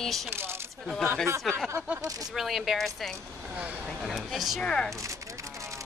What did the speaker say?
Venetian waltz for the longest time. It was really embarrassing. Hey, sure.